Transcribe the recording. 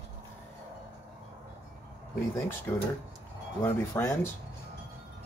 What do you think, Scooter? You want to be friends?